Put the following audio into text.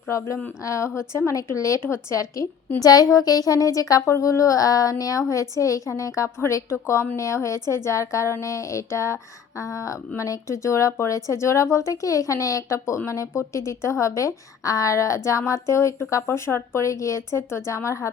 Problem হচ্ছে, মানে একটু লেট হচ্ছে আর কি। যাই হোক, এইখানে যে কাপড়গুলো নেওয়া হয়েছে, এইখানে কাপড় একটু কম নেওয়া হয়েছে, যার কারণে এটা মানে একটু জোড়া পড়েছে। জোড়া বলতে কি, এখানে একটা মানে পট্টি দিতে হবে। আর জামাতেও একটু কাপড় শর্ট পড়ে গিয়েছে, তো জামার হাত।